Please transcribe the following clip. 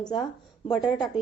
चमचा बटर टाकले.